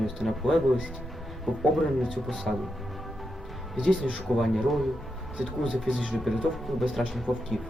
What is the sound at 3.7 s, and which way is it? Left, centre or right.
Speech, centre.